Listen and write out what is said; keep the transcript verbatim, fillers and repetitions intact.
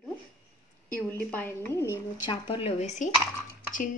ఈ ఉల్లిపాయల్ని నేను చాపర్లో వేసి చిన్న.